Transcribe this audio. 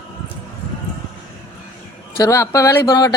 சரி வா, அப்பா வேலைக்கு போகிறோம்.